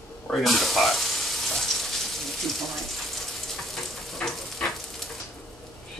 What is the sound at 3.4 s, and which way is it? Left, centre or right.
Frying, centre.